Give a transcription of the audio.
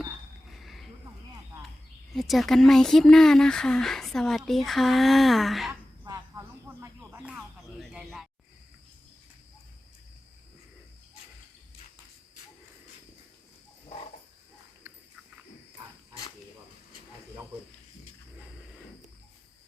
แล้วเจอกันใหม่คลิปหน้านะคะ สวัสดีค่ะ ว่าเขาลุงพลมาอยู่บ้านเฮาก็ดีใจหลาย ทาสีบ่ทาสีรองพื้น